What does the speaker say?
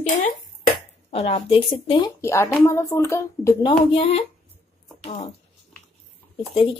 है और आप देख सकते हैं कि आटा हमारा फूल कर दुगना हो गया है। और इस तरीके।